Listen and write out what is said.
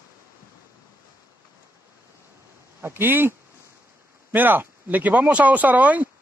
Aquí, mira, lo que vamos a usar hoy.